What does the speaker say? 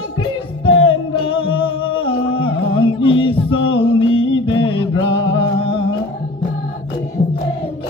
Kristianrang Isolni dedrang.